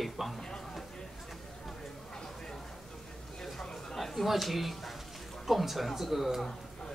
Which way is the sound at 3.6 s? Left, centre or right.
Centre.